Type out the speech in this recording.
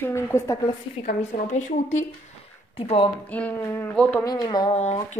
Film in questa classifica mi sono piaciuti, tipo il voto minimo che